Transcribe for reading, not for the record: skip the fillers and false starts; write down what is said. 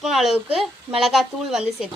Spoon அளவுக்கு மிளகாத்தூள் வந்து சேர்த்து.